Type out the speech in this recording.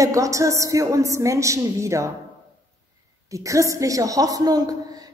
Gottes für uns Menschen wider. Die christliche Hoffnung.